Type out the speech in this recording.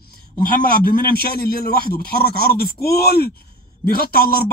ومحمد عبد المنعم شايل الليلة لوحده، بيتحرك عرض في كل، بيغطي على الأربعة.